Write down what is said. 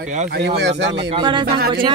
Ahí voy a hacer mi Para sancochar.